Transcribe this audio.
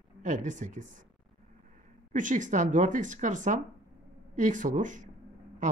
58. 3x'ten 4x çıkarırsam x olur.